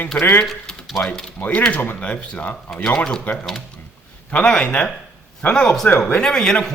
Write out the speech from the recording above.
Shrink를 뭐 1을 줘본다 해봅시다. 0을 줘볼까요? 0. 변화가 있나요? 변화가 없어요. 왜냐면 얘는